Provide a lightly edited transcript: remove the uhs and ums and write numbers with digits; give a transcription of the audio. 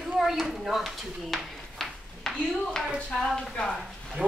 Who are you not to be? You are a child of God.